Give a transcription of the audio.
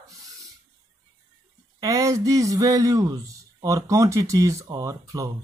As these values or quantities are flows.